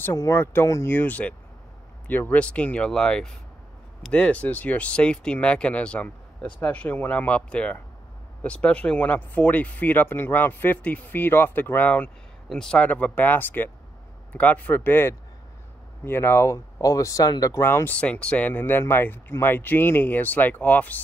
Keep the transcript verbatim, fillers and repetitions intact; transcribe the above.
Doesn't work, don't use it. You're risking your life. This is your safety mechanism, especially when I'm up there. Especially when I'm forty feet up in the ground, fifty feet off the ground, inside of a basket. God forbid, you know, all of a sudden the ground sinks in and then my, my genie is like off.